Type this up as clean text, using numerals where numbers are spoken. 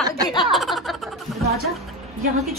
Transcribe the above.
राजा, यहाँ की।